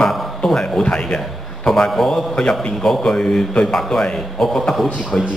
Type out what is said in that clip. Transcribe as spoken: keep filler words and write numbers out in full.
碼都係好睇嘅，同埋嗰佢入邊嗰句對白都係，我覺得好似佢自。